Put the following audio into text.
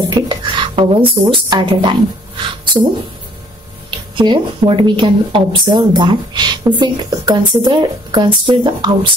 Circuit, one source at a time. So here what we can observe that if we consider the